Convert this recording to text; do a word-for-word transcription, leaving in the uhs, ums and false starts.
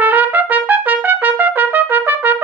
(no speech)